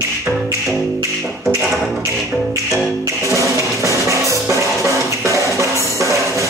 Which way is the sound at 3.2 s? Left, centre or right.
Right.